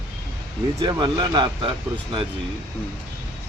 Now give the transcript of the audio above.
मी जे म्हणलं ना आता कृष्णाजी.